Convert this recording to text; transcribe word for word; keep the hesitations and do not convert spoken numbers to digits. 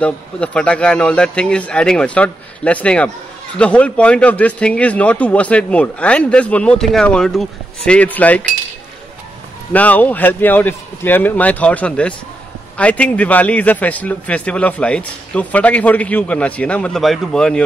The, the fataka and all that thing is adding up. It's not lessening up. So the whole point of this thing is not to worsen it more. And there's one more thing I wanted to say. It's like, now help me out if clear my thoughts on this. I think Diwali is a festival festival of lights. तो फटाके फोड़ के क्यों करना चाहिए ना, मतलब why to burn your